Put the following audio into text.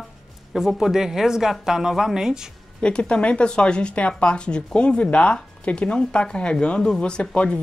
Eu vou poder resgatar novamente. E aqui também, pessoal, a gente tem a parte de convidar, que aqui não está carregando. Você pode